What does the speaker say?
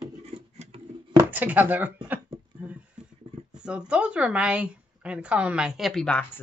together. So those were my, I'm going to call them my happy boxes.